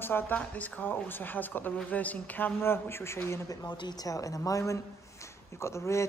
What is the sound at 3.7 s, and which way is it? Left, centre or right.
Speech, left.